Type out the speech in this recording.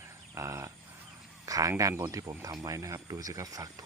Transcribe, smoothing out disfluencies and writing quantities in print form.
ค้างด้านบนที่ผมทำไว้นะครับ ดูสิครับฝัก